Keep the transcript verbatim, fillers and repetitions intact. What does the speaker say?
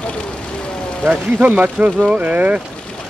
자, 시선 맞춰서, 예.